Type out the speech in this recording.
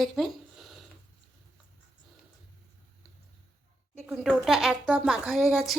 দেখবেন। দেখুন ডোটা একদম মাখা হয়ে গেছে।